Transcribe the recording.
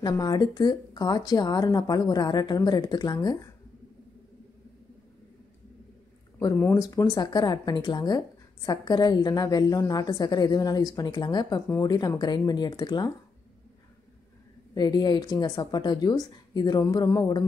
நம்ம அடுத்து காய்ச்சி ஆறுன பால் ஒரு அரை டம்ளர் எடுத்துக்கலாங்க. ஒரு 3 ஸ்பூன் சர்க்கரை ஆட் பண்ணிக்கலாங்க. சர்க்கரை இல்லைன்னா வெல்லம், நாட்டு சர்க்கரை எது வேணாலும் யூஸ் பண்ணிக்கலாங்க. இப்போ மூடி நம்ம கிரைண்ட் பண்ணி எடுத்துக்கலாம். ரெடி ஆயிடுச்சுங்க சப்போட்டா ஜூஸ். இது ரொம்ப ரொம்ப உடம்பு.